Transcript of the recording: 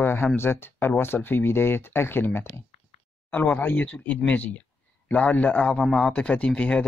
وهمزة الوصل في بداية الكلمتين. الوضعية الإدماجية. لعل أعظم عاطفة في هذا.